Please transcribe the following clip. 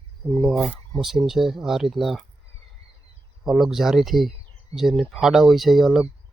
એમનું આ મશીન છે. આ રીતના અલગ જારીથી જેને ફાડા હોય છે એ અલગ.